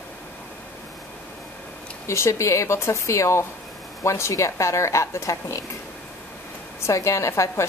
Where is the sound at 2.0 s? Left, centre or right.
Left.